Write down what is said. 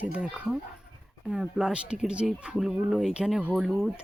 দেখো প্লাস্টিকের যেই ফুলগুলো, এখানে হলুদ।